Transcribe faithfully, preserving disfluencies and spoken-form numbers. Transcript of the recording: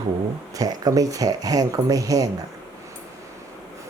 หูแฉะก็ไม่แฉะแห้งก็ไม่แห้งอ่ะ